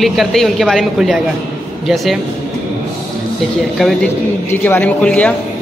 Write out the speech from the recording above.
Click करते ही उनके बारे में खुल जाएगा। जैसे देखिए कबीर जी के बारे में खुल गया।